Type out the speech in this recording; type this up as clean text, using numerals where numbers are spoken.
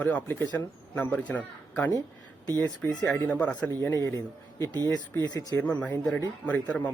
మరియు application number ఇచ్చినారు. కానీ TSPSC ID number అసలు ఇయ్యనే ఇయ్యలేదు. ఈ టీఎస్పీఎస్సీ చైర్మన్ మహేందర్ రెడ్డి మరియు ఇతర.